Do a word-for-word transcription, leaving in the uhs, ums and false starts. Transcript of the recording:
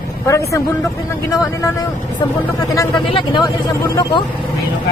Parang isang bundok din ang ginawa nila na yung isang bundok na tinanggal nila, ginawa nila isang bundok, oh.